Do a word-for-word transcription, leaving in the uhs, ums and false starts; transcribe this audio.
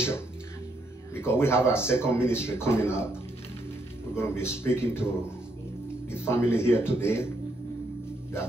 Because we have our second ministry coming up. We're going to be speaking to the family here today. That